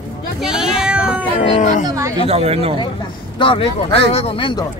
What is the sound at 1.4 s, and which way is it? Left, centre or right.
Speech, left.